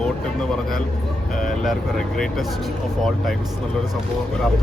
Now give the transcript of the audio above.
Got എന്ന് പറഞ്ഞാൽ എല്ലാവർക്കും അറിയാം, greatest of all times എന്നുള്ളൊരു സംഭവം, ഒരു അർത്ഥം.